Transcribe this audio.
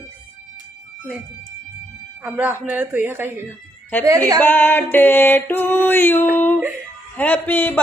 নে, আমরা আপনারা তুই খাই। Happy birthday to you, happy.